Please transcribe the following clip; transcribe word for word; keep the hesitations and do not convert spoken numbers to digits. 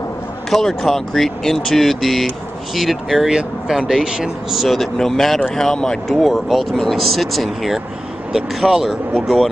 Colored concrete into the heated area foundation so that no matter how my door ultimately sits in here, the color will go